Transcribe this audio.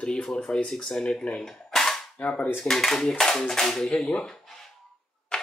3 4 5 6 7 8 9। यहाँ पर इसके नीचे भी एक स्पेस दी गई है यूँ।